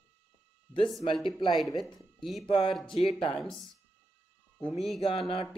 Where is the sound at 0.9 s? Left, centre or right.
Centre.